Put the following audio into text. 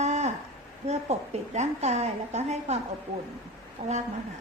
าเพื่อปกปิดร่างกายแล้วก็ให้ความอบอุ่นก็ลากมาหา